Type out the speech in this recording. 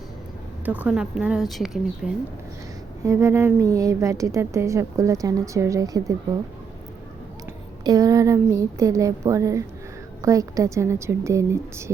তখন আপনারাও ছেঁকে নেবেন। এবার আমি এই বাটিটাতে সবগুলো চানাচুর রেখে দেব। এবার আমি তেলে পরের কয়েকটা চানাচুর দিয়ে নিচ্ছি।